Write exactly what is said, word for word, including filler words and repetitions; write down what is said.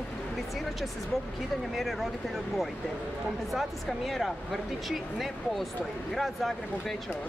Multiplicirat će se zbog ukidanja mjere roditelj odgojitelj. Kompenzacijska mjera vrtići ne postoji. Grad Zagreb obećao.